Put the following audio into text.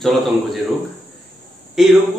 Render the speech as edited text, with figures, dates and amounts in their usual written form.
জলাতঙ্ক যে রোগ, এই রোগগুলো।